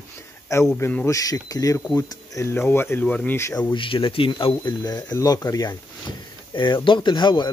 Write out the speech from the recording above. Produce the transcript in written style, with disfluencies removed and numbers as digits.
أو بنرش ال clear coat اللي هو الورنيش أو الجيلاتين أو اللاكر يعني. ضغط الهواء.